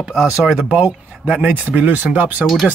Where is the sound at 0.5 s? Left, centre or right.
Right.